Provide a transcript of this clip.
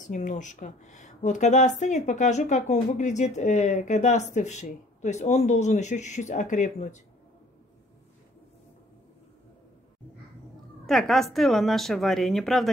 Немножко. Вот когда остынет, покажу, как он выглядит, когда остывший. То есть он должен еще чуть-чуть окрепнуть. Так, остыло наше варенье. Правда,